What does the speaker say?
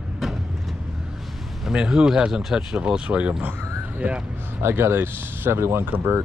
I mean, who hasn't touched a Volkswagen before? Yeah. I got a 71 convert.